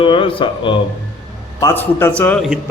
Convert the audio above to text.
5 फुटाचं.